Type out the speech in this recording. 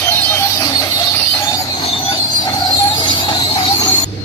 (no speech)